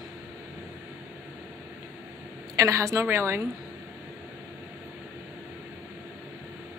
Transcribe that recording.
And it has no railing.